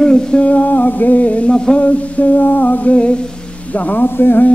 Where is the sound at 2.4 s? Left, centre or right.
Left.